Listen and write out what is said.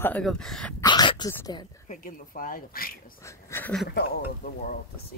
Flag of Pakistan. Making the flag of Pakistan for all of the world to see.